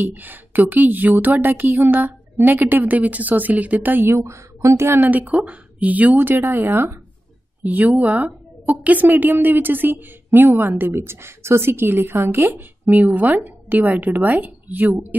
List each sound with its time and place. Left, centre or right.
0.0 s a woman's voice: right
4.1 s a woman's voice: right
4.8 s a woman's voice: right
5.1 s a woman's voice: right
7.6 s a woman's voice: right